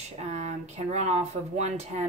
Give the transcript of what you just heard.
Can run off of 110